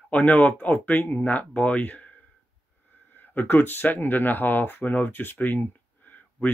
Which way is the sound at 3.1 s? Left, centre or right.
Left.